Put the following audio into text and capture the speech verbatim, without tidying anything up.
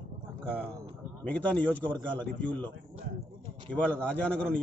మిగతా నియోజకవర్గాల రివ్యూల్లో ఇవాళ రాజానగరం.